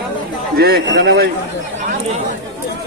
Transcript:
যে রানা ভাই।